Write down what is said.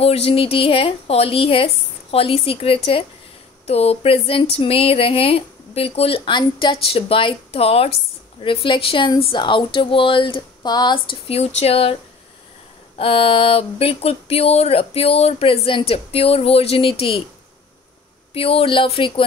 Virginity है, हॉली है, हॉली secret है। तो प्रेजेंट में रहें, बिल्कुल untouched by thoughts, reflections, outer world, past, future, बिल्कुल pure pure present, pure virginity, pure love frequency.